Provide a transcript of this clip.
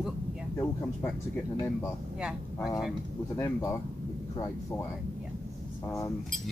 Yeah. It all comes back to getting an ember. Yeah. Okay. With an ember, you can create fire. Yeah.